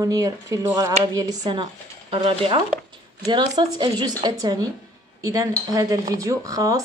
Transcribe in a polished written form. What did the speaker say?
منير في اللغة العربية للسنة الرابعة، دراسة الجزء الثاني. إذا هذا الفيديو خاص.